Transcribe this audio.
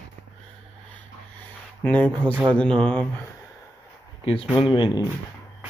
नहीं फंसा जनाब, किस्मत में नहीं।